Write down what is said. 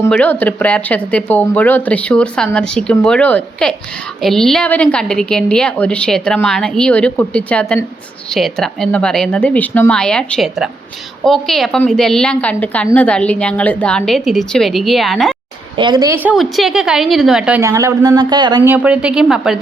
പോകുമ്പോഴോ തൃപ്രയാർ ക്ഷേത്രത്തിൽ പോകുമ്പോഴോ തൃശ്ശൂർ സന്ദർശിക്കുമ്പോഴോ ഒക്കെ എല്ലാവരും കണ്ടിരിക്കേണ്ടിയ ഒരു ക്ഷേത്രമാണ് ഈ ഒരു കുട്ടിച്ചാത്തൻ ക്ഷേത്രം എന്ന് പറയുന്നത്, വിഷ്ണുമായ ക്ഷേത്രം. ഓക്കെ, അപ്പം ഇതെല്ലാം കണ്ട് കണ്ണ് തള്ളി ഞങ്ങൾ ദാണ്ടേ തിരിച്ചു വരികയാണ്. ഏകദേശം ഉച്ചയൊക്കെ കഴിഞ്ഞിരുന്നു കേട്ടോ ഞങ്ങൾ അവിടെ നിന്നൊക്കെ ഇറങ്ങിയപ്പോഴത്തേക്കും.